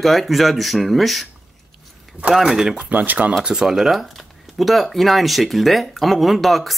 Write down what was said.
Gayet güzel düşünülmüş. Devam edelim kutudan çıkan aksesuarlara. Bu da yine aynı şekilde ama bunun daha kısa.